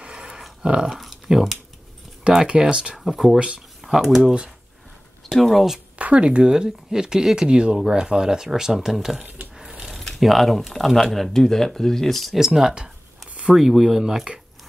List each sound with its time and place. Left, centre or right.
0.0 s a sound: centre
0.8 s a sound: centre
2.3 s speech: right
3.0 s speech: centre
3.3 s speech: right
3.8 s speech: centre
4.2 s speech: right
5.3 s speech: centre
5.9 s speech: right; by 9.2 s centre
9.6 s mechanisms: centre
9.9 s speech: centre
12.4 s speech: centre